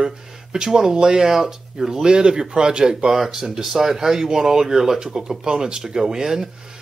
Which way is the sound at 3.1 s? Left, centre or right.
Centre.